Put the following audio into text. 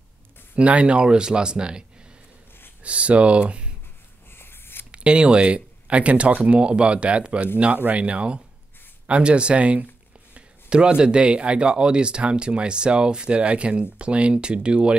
9 hours last night. So anyway, I can talk more about that, but not right now. I'm just saying throughout the day, I got all this time to myself that I can plan to do.